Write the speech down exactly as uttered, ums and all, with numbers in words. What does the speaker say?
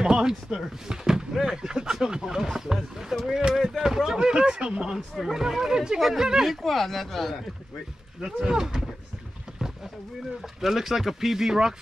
Monster. That's a monster. That's, that's a winner right there, bro. That's a monster. Chicken dinner. Big one, that one. That's a, That's a winner. That looks like a P B rock.